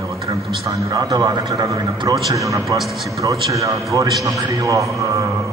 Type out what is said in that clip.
O trenutnom stanju radova, dakle radovi na pročelju, na plastici pročelja, dvorišno krilo.